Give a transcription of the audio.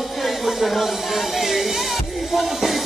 Kijken wat je helder.